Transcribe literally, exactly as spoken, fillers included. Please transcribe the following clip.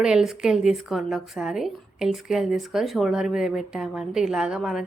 L scale తీసుకోండి ఒకసారి. L scale తీసుకొని షోల్డర్ మీద పెట్టామంటే ఇలాగా మనం.